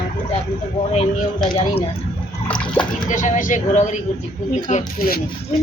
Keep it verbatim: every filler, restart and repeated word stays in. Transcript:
কিন্তু এখন তো বড় এই নিয়মটা জানি না। তিনটের সময় এসে ঘোরাঘুরি করছি, খুলতে গেট খুলে নি।